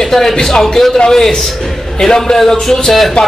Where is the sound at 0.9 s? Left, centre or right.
Left.